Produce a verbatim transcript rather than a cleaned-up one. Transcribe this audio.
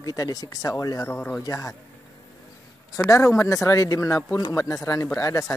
Kita disiksa oleh roh-roh jahat. Saudara umat Nasrani dimanapun umat Nasrani berada saat